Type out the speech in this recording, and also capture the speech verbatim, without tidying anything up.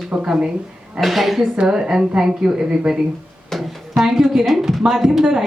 For coming, and thank you, sir, and thank you, everybody. Thank you, Kiran. ಮಾಧ್ಯಮದವರು.